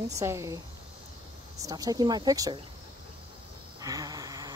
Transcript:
Say, stop taking my picture.